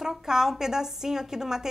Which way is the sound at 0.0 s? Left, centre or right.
Centre.